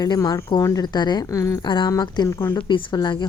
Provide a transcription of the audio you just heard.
ಮಾಡ್ಕೊಂಡಿರ್ತಾರೆ. ಆರಾಮಾಗಿ ತಿನ್ಕೊಂಡು ಪೀಸ್ಫುಲ್ಲಾಗಿ.